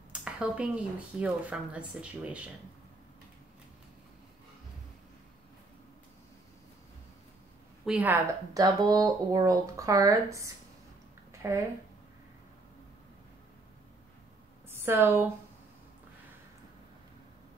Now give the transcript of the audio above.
Helping you heal from this situation. We have double world cards, okay? So